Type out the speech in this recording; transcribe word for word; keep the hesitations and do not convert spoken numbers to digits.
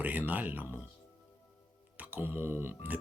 Оригінальному, такому.